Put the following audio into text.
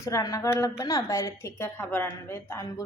রান্না করা লাগবে না, বাইরের থেকে খাবার আনবে। তা আমি।